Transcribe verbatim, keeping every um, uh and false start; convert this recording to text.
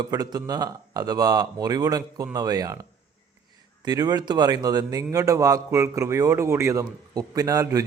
പ്പെടുത്തുന്ന അഥവാ മുറിവുണക്കുന്നവയാണ്. തിരുവെഴുത്ത് പറയുന്നത്, നിങ്ങളുടെ വാക്കുകൾ കൃപയോടുകൂടിയതും ഉപ്പിനാൽ രുചി.